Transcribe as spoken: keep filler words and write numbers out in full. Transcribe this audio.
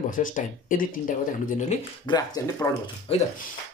Versus time, यदि तिनवटाको चाहिँ हामीले जेनरली ग्राफ चाहिँ हामीले प्लट गर्छौँ है त।